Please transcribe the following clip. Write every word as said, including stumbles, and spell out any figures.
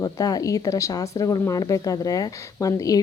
ಗೊತ್ತಾ, ಈ ಥರ ಶಾಸ್ತ್ರಗಳು ಮಾಡಬೇಕಾದ್ರೆ ಒಂದು.